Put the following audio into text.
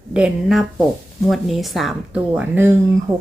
เด่นหน้าปกงวดนี้ 3 ตัว 1 6